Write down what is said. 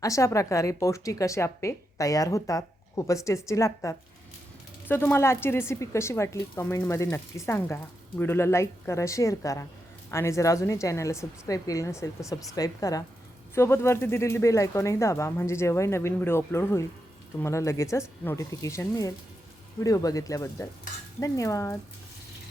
अशा प्रकारे पौष्टिक असे आप्पे तयार होतात, खूपच टेस्टी लागतात. सो तुम्हाला आजची रेसिपी कशी वाटली कमेंटमध्ये नक्की सांगा. व्हिडिओला लाईक करा, शेअर करा आणि जर अजूनही चॅनलला सबस्क्राईब केले नसेल तर सबस्क्राईब करा. सोबत वरती दिलेली बेल आयकॉनही दाबा, म्हणजे जेव्हाही नवीन व्हिडिओ अपलोड होईल तुम्हाला लगेचच नोटिफिकेशन मिळेल. व्हिडिओ बघितल्याबद्दल धन्यवाद.